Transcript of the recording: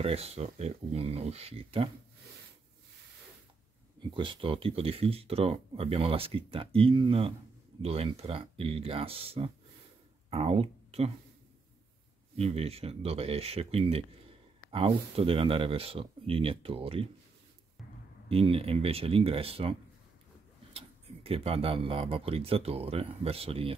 Ingresso e un'uscita. In questo tipo di filtro abbiamo la scritta in dove entra il gas, out invece dove esce, quindi out deve andare verso gli iniettori, in invece l'ingresso che va dal vaporizzatore verso gli iniettori.